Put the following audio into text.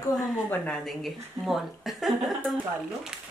को हम वो बना देंगे मॉल। निकाल लो।